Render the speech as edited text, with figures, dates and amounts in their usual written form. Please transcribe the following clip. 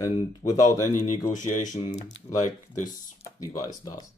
And without any negotiation like this device does.